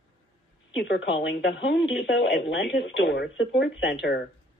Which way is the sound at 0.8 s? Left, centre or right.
Left.